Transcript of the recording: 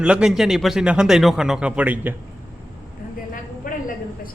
લગ્ન છે ને એ પછી હંધાઈ નોખા નોખા પડી ગયા. ધંધે લાગવું પડે ને લગ્ન પછી.